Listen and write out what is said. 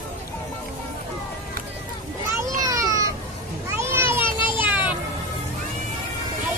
Layan. Layan, layan.